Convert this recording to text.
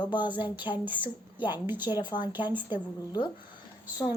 Bazen kendisi, yani bir kere falan kendisi de vuruldu. Sonra